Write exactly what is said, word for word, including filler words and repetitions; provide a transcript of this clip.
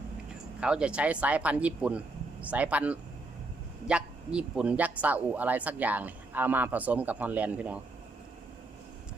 เขาจะใช้สายพันธุ์ญี่ปุ่น สายพันธุ์ ยักษ์ญี่ปุ่น ยักษ์ซาอุอะไรสักอย่างเนี่ยเอามาผสมกับฮอลแลนด์พี่น้อง